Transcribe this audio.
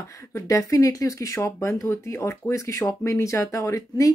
तो डेफिनेटली उसकी शॉप बंद होती और कोई उसकी शॉप में नहीं जाता और इतनी।